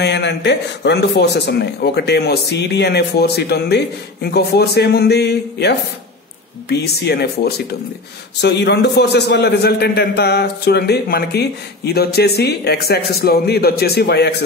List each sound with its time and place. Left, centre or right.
0.0 s a man's voice: left